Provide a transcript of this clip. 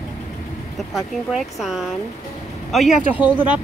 The parking brake's on. Oh, you have to hold it up.